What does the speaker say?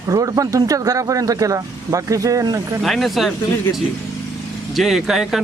Road पण तुमच्याच घरापर्यंत केला, बाकीचे नाही ना साहेब, जे एका एका.